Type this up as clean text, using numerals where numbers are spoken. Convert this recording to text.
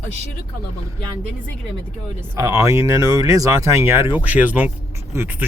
Aşırı kalabalık. Yani denize giremedik öyle söyleyeyim. Aynen öyle. Zaten yer yok. Şezlong tutacak.